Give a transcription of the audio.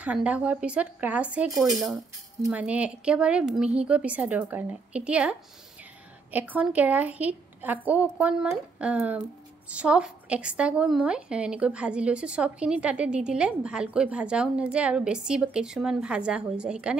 ঠাণ্ডা হোৱাৰ পিছত ক্ৰাছহে কৰি লওঁ, মানে একেবাৰে মিহিকৈ পিছা দৰকাৰ নাই। এতিয়া এখন কেৰাহীত আকৌ অকণমান চফ এক্সট্ৰাকৈ মই এনেকৈ ভাজি লৈছোঁ। চফখিনি তাতে দি দিলে ভালকৈ ভাজাও নাযায় আৰু বেছি কিছুমান ভাজা হৈ যায়, সেইকাৰণে।